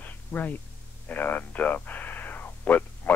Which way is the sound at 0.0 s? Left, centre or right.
Left.